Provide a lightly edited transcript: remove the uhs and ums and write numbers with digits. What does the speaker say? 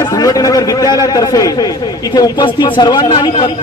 धनवटेनगर विद्यालयातर्फे इथे उपस्थित सर्वांना आणि.